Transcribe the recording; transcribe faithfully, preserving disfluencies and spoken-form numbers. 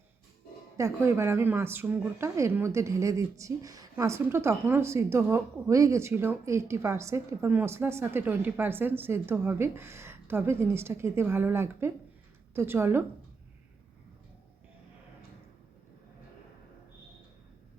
দেখো এবার আমি মাশরুমগুলোটা এর মধ্যে ঢেলে দিচ্ছি। মাশরুমটা তখনও সিদ্ধ হয়ে গেছিলো এইট্টি পারসেন্ট, এবার মশলার সাথে টোয়েন্টি পারসেন্ট সেদ্ধ হবে, তবে জিনিসটা খেতে ভালো লাগবে। তো চলো।